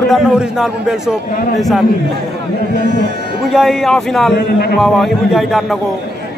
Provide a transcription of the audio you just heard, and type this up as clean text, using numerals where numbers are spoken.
Daan na Original bu Mbel Soob ndeysaan. Ibou Ndiaye en finale. Waaw, Ibou Ndiaye daan na ko.